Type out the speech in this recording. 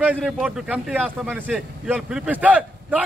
Advisory board committee వేస్తామనేసి ఇవాళ పిలిపిస్తే.